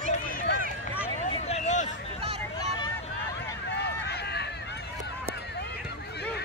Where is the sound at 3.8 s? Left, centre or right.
Left.